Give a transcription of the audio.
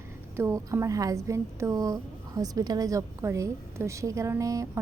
তো আমার হাজব্যান্ড তো হসপিটালে জব করে, তো সেই কারণে।